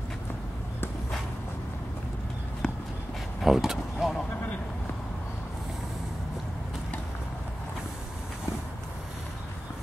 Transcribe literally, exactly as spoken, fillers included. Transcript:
Out.